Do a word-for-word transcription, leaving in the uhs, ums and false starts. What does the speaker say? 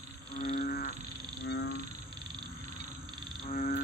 (no speech)